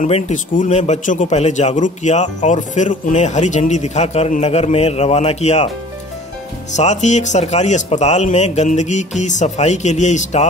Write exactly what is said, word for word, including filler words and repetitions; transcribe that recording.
Convent school में बच्चों को पहले जागरूक किया और फिर उन्हें हरी झंडी दिखाकर नगर में रवाना किया। साथ ही एक सरकारी अस्पताल में गंदगी की सफाई के लिए स्टाफ।